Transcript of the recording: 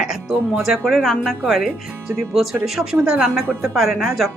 এত মজা করে রান্না করে, যদি বছরে সবসময় তারা রান্না করতে পারে না, যখন।